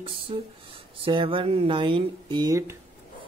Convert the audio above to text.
798।